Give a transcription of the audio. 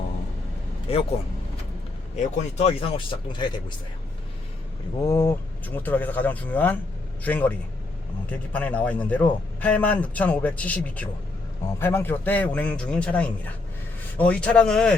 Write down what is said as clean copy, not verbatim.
에어컨 히터 이상 없이 작동 잘 되고 있어요. 그리고 중고트럭에서 가장 중요한 주행거리, 계기판에 나와 있는 대로 86,572km, 8만 km대 운행 중인 차량입니다. 이 차량을